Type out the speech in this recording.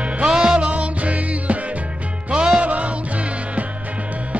Call on Jesus. Call on Jesus.